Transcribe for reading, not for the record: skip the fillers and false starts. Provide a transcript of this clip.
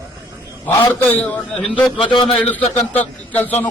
ಭಾರತ ಹಿಂದೂ ಧ್ವಜವನ್ನು ಇಳಿಸ್ತಕ್ಕಂಥ ಕೆಲಸವನ್ನು.